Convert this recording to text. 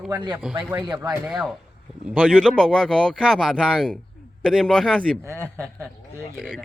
อ้วนเรียบไปไว้เรียบร้อยแล้ว พอหยุดแล้วบอกว่าขอค่าผ่านทางเป็นM150 เออคืออยู่เลยนะ